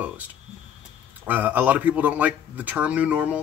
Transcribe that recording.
A lot of people don't like the term new normal.